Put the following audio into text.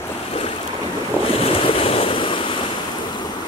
(no speech)